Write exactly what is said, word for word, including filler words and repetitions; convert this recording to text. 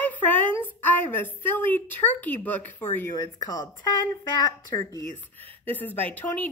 Hi friends, I have a silly turkey book for you. It's called ten Fat Turkeys. This is by Tony.